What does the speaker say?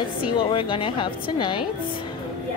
Let's see what we're gonna have tonight.